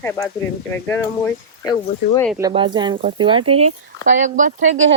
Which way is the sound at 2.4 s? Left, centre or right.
Centre.